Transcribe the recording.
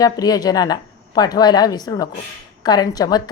प्रियजनांना पाठवायला विसरू नको, कारण चमत्कार.